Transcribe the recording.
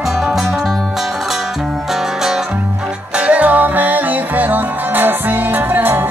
Pero me dijeron, yo sin preguntar.